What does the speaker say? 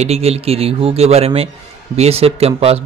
Medical की review के बारे में, बीएसएफ कैंपस।